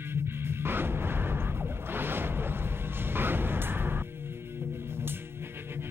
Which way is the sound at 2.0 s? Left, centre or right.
Right.